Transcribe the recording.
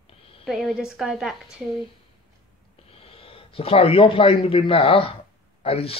But it will just go back to... So Chloe, you're playing with him now, and he's